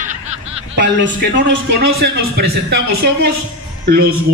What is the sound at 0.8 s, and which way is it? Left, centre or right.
A man's voice, right.